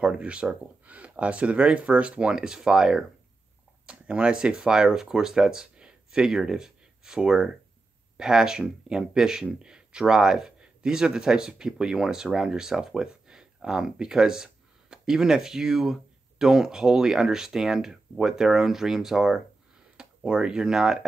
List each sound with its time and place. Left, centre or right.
0.0 s speech: right